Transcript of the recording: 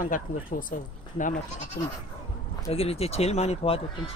같은 거 줘서 그나마 조금 여기를 이제 제일 많이 도와줬던.